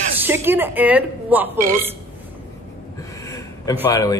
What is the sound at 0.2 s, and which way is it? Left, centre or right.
A woman's voice, centre.